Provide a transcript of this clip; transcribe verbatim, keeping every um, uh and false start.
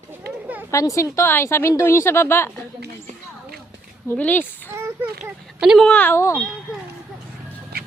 Pansin to ay. Sabihin doon yung sa baba. Ang bilis. Ano mo nga oh.